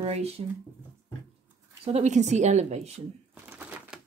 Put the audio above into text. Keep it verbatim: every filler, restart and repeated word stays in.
So that we can see elevation.